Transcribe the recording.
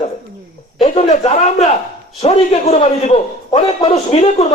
যাবে। এই জন্য যারা আমরা শরীকে কুরবানি দিব, অনেক মানুষ মিলে কুরবানি।